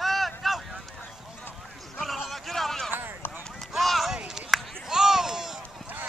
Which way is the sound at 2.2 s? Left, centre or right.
Centre.